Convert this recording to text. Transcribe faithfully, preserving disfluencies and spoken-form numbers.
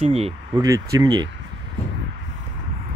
Синей, выглядит темней.